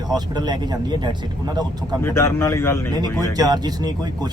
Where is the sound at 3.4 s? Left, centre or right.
Centre.